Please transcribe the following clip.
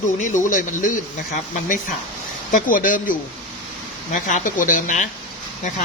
ดูนี่รู้เลยมันลื่นนะครับ มันไม่สากตะกั่วเดิมอยู่ นะครับตะกั่วเดิมนะ ครับ